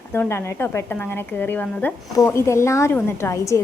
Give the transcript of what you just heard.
അതുകൊണ്ടാണ് കേട്ടോ പെട്ടെന്ന് അങ്ങനെ കയറി വന്നത്. അപ്പോൾ ഇതെല്ലാവരും ഒന്ന് ട്രൈ ചെയ്ത്.